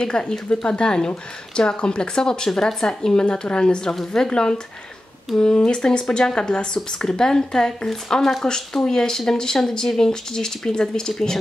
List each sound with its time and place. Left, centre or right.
0.0 s speech: left